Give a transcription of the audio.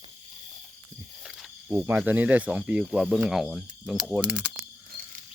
ปลูกมาตอนนี้ได้2 ปีกว่าเบื้องเงาเบื้องโคน